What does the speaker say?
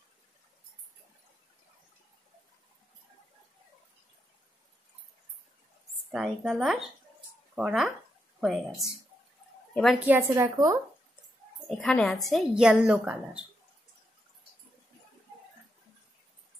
Sky colour করা হয়ে গেছে। এবার কি আছে দেখো, এখানে আছে ইয়েলো কালার।